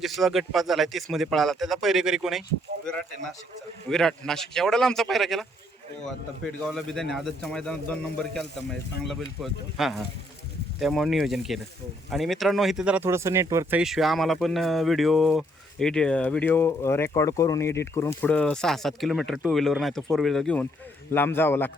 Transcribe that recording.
सुद्धा गटपास झालाय, 30मध्ये पळाला. त्याचा पैरेकरी कोण आहे? विराट आहे नाशिकचा. विराट नाशिक. एवढा लांबचा पायरा केला? हो, आता पेटगावला बी त्याने आदतच्या मैदानात 2 नंबर केला, म्हणजे चांगला बैल पळतो. हां हां त्यामुळे नियोजन केलं. आणि मित्रांनो, इथे जरा थोडंसं नेटवर्कचा इश्यू आहे. आम्हाला पण व्हिडिओ रेकॉर्ड करून, एडिट करून पुढं 6-7 kilometre two wheeler नाही तर फोर व्हीलर घेऊन लांब जावं लागतं.